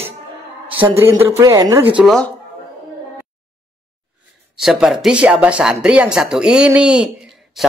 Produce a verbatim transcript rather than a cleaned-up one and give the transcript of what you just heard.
Santri entrepreneur gitu loh. Seperti si Abah santri yang satu ini.